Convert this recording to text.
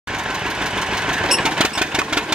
(no speech)